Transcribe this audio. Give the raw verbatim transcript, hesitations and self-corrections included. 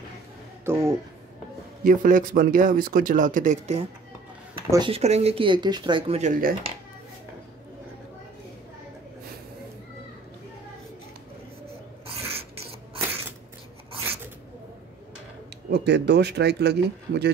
तो ये फ्लेक्स बन गया। अब इसको जला के देखते हैं, कोशिश करेंगे कि एक ही स्ट्राइक में जल जाए। ओके, दो स्ट्राइक लगी मुझे।